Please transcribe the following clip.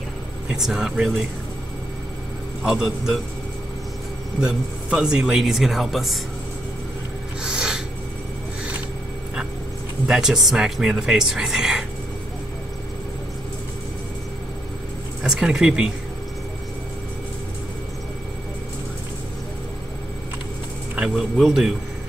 It's not really. All the fuzzy lady's gonna help us. That just smacked me in the face right there. That's kind of creepy. I will do.